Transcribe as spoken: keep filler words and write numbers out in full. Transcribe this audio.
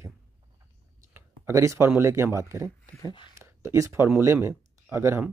अगर इस फॉर्मूले की हम बात करें, ठीक है, तो इस फॉर्मूले में अगर हम।